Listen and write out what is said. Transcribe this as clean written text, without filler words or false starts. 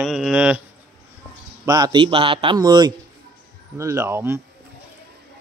3 tỷ 380 nó lộn.